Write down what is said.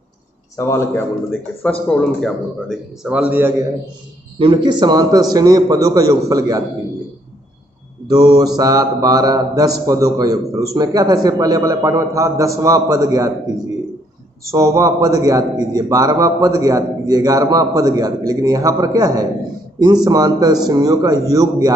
सवाल क्या बोल रहा है देखिए, फर्स्ट प्रॉब्लम क्या बोल रहा है देखिए, सवाल दिया गया है निम्नलिखित समांतर श्रेणी में पदों का योगफल ज्ञात कीजिए। 2, 7, 12, 10 पदों का योगफल। उसमें क्या था, इससे पहले वाले पार्ट में था 10वां पद ज्ञात कीजिए, 100वां पद ज्ञात कीजिए, 12वां पद ज्ञात कीजिए, 11वां पद ज्ञात कीजिए। लेकिन यहाँ पर क्या है, इन समांतर श्रेणियों का योग ज्ञात।